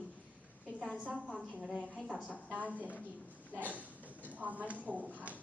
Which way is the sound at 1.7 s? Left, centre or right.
Left.